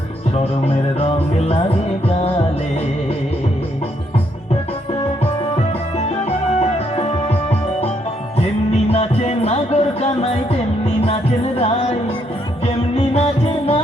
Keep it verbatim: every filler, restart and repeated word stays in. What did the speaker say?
শরমের রং লাগে গালে। যেমনি নাচে নাগর কানাই, তেমনি নাচেন রাই, যেমনি নাচে।